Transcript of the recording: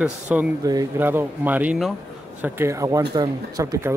Son de grado marino, o sea que aguantan salpicaduras.